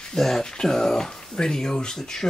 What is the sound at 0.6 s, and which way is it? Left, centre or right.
Speech, centre.